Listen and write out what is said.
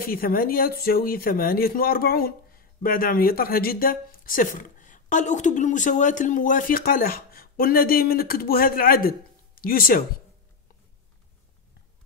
في 8 تساوي 48. بعد عملية طرح نجد 0. قال اكتب المساواة الموافقة لها. قلنا دائما نكتبوا هذا العدد يساوي.